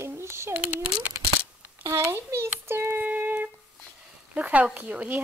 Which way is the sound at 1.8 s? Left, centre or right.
Right.